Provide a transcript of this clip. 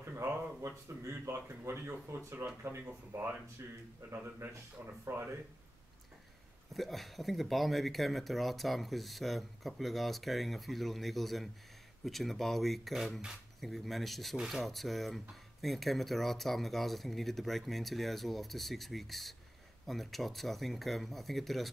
What's the mood like, and what are your thoughts around coming off a bye into another match on a Friday? I think the bye maybe came at the right time because a couple of guys carrying a few little niggles, and which in the bye week I think we've managed to sort out. So I think it came at the right time. The guys, I think, needed the break mentally as well after 6 weeks on the trot. So I think it did us